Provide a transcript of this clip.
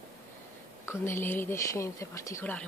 con delle iridescenze particolari.